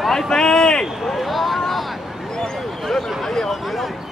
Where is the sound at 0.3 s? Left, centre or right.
Left.